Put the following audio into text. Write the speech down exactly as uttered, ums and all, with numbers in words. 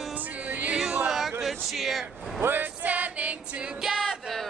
To you our good cheer. We're standing together.